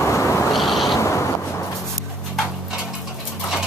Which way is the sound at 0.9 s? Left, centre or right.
Left.